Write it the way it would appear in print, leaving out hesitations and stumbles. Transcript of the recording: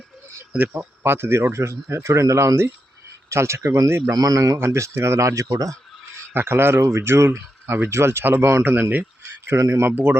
అది పాతది రోడ్డు. చూడండి ఎలా ఉంది, చాలా చక్కగా ఉంది, బ్రహ్మాండంగా కనిపిస్తుంది కదా లాడ్జ్ కూడా. ఆ కలరు విజువల్ చాలా బాగుంటుందండి. చూడండి మబ్బు కూడా.